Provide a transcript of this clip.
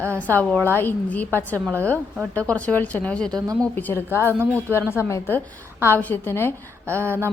സവോള, ഇഞ്ചി, പച്ചമുളക് ഇട്ട് കുറച്ച് വെളിച്ചെണ്ണ വെച്ചിട്ടൊന്ന് മൂപ്പിച്ചെടുക്കുക. അതൊന്ന് മൂത്ത് വരുന്ന സമയത്ത് ആവശ്യത്തിന്.